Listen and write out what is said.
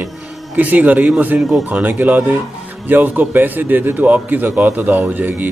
किसी गरीब मस्किन को खाना खिला दें या उसको पैसे दे दें तो आपकी ज़कात अदा हो जाएगी।